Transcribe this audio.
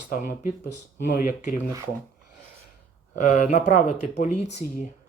Поставлено підпис мною як керівником. Направити поліції.